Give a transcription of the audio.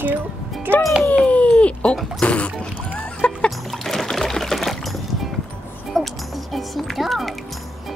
2, 3. Oh. Oh, I see dog.